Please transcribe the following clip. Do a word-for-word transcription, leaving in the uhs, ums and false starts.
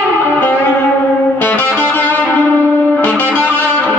(no speech)